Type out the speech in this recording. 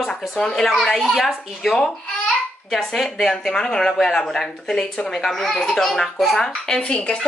Cosas que son elaboradillas y yo ya sé de antemano que no las voy a elaborar. Entonces le he dicho que me cambie un poquito algunas cosas. En fin, que esto